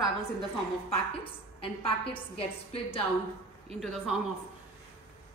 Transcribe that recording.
Travels in the form of packets, and packets get split down into the form of